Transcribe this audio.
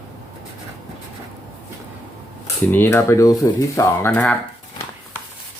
ทีนี้เราไปดูสูตรที่ 2 กันนะครับ